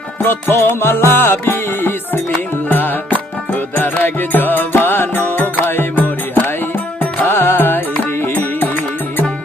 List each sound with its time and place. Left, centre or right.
0.3 s music: left